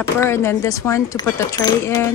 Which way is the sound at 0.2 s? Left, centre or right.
Centre.